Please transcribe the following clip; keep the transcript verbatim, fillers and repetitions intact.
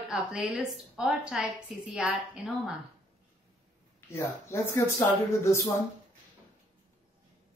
Our playlist or type C C R in Omaha. Yeah, let's get started with this one.